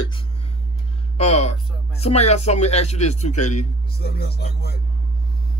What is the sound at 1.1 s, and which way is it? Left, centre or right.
Speech, left.